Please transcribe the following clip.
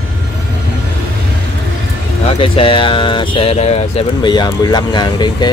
Đó, cái xe bánh mì 15.000 trên cái.